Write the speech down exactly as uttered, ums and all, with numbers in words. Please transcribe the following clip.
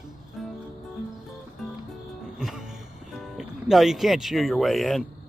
No, you can't chew your way in.